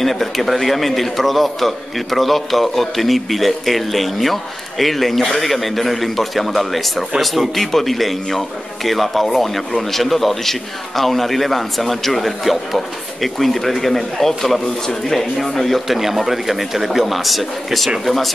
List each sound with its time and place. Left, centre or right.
0.0 s a man's voice: centre
16.0 s a man's voice: centre